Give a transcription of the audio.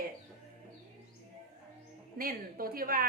เน้นตัวที่ว่า